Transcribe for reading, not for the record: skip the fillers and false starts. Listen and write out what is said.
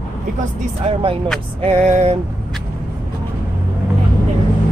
Because these are minors and